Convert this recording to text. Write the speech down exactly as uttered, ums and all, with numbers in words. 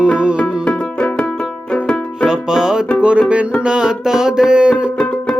শপথ করবেন না তাদের।